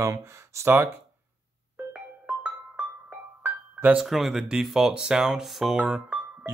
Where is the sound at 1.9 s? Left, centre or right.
Centre.